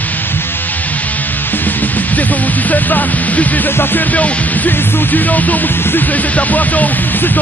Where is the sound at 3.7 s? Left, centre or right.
Left.